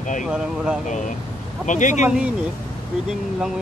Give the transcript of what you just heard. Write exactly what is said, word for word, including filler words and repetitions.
Parang Boracay. Oo. At Magiging- malinis, pwedeng lang.